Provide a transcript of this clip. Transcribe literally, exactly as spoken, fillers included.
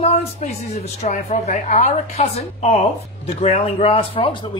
Known species of Australian frog. They are a cousin of the growling grass frogs that we